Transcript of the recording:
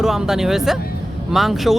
আমদানি হয়েছে। মাংস।